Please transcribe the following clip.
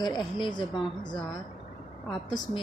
अगर अहले ज़बां हज़ार आपस में।